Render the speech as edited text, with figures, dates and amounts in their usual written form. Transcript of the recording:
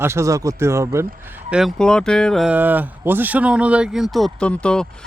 আসা যাওয়া করতে পারবেন। এবং প্লটের পজিশন অনুযায়ী কিন্তু অত্যন্ত